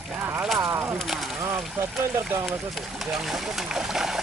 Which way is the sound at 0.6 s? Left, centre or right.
Right.